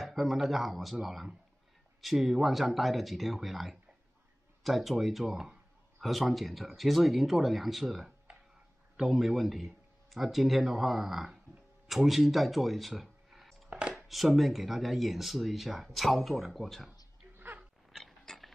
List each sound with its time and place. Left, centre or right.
0.0 s speech: centre
13.7 s dishes: centre
13.9 s speech: centre
17.9 s mechanisms: centre